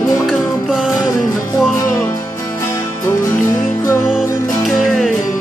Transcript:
Walk on part in the war, lead role in the game.